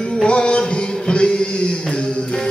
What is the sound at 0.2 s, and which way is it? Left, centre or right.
Music, left.